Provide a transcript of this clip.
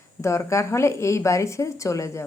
দরকার হলে এই বাড়ি ছেড়ে চলে যাব।